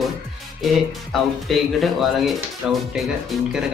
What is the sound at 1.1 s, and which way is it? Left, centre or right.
Speech, centre.